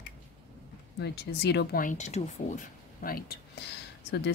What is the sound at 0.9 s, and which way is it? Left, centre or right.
A woman's voice, left.